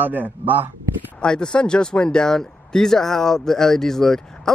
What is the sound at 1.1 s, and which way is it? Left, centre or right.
Speech, left.